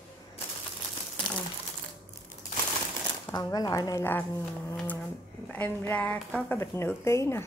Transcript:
Còn cái loại này là em ra có cái bịch nửa ký nè.